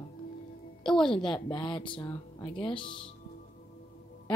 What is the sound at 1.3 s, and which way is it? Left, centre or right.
Speech, centre.